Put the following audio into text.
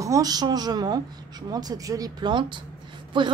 Grand changement. Je vous montre cette jolie plante. Vous pouvez